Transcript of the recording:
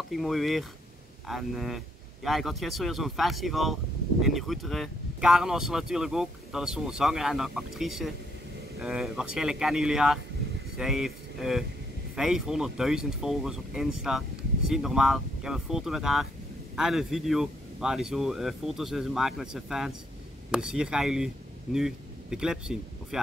Fucking mooi weer. En ja, ik had gisteren weer zo'n festival in die Roeteren. Karen was er natuurlijk ook. Dat is zo'n zanger en actrice. Waarschijnlijk kennen jullie haar. Zij heeft 500.000 volgers op Insta. Dat is niet normaal. Ik heb een foto met haar en een video waar hij zo foto's is maken met zijn fans. Dus hier gaan jullie nu de clip zien. Of ja,